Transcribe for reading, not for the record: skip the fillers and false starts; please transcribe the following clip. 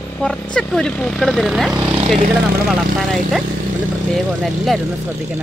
കുറച്ചൊക്കെ ഒരു പൂക്കൾ തരുന്ന ചെടികൾ നമ്മൾ വളർത്താനായിട്ട് ഒന്ന് പ്രത്യേകം ഒന്ന് എല്ലാവരും ഒന്ന് ശ്രദ്ധിക്കണം.